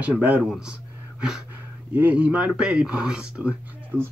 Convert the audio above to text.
Bad ones. Yeah, he might have paid, but we still.